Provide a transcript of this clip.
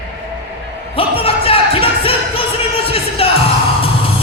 헌법학자 김학선 교수를 모시겠습니다.